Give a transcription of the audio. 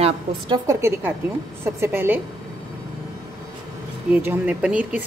मैं आपको स्टफ़ करके दिखाती हूँ। सबसे पहले ये जो हमने पनीर की।